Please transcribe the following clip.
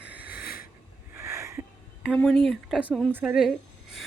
এমনই একটা সংসারে।